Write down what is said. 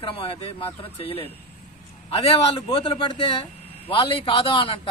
అయితే మాత్రం చేయలేదు. అదే వాళ్ళు గోతులు పడితే వాళ్ళే కాదా అని అంటారు.